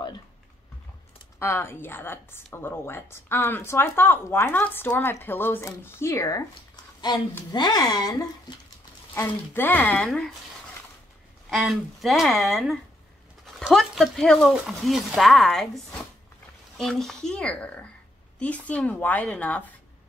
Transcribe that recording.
Yeah, that's a little wet. So I thought, why not store my pillows in here? And then put these bags in here. These seem wide enough.